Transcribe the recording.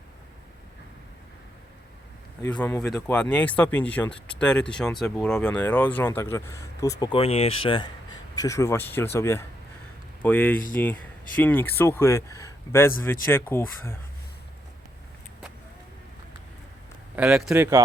Już Wam mówię dokładniej, 154 tysiące był robiony rozrząd, także tu spokojnie jeszcze przyszły właściciel sobie pojeździ. Silnik suchy, bez wycieków. Elektryka.